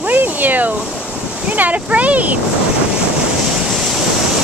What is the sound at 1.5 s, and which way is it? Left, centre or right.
Speech, right.